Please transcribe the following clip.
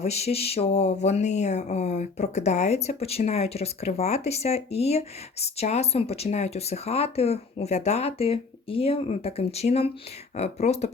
Що вони прокидаються, починають розкриватися і з часом починають усихати, увядати і таким чином просто.